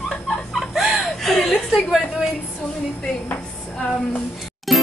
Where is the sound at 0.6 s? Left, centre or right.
Centre.